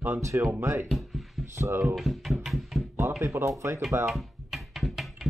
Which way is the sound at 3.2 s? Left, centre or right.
Right.